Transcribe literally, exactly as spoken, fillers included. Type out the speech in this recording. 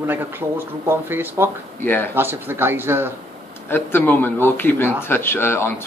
Like a closed group on Facebook. Yeah. That's if the guys are... At the moment, we'll keep in touch uh, on.